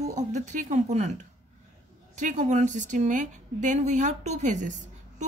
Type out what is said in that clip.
Of the three component system में, then we have two phases. Two.